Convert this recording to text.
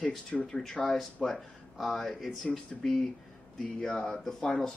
Takes 2 or 3 tries, but it seems to be the final.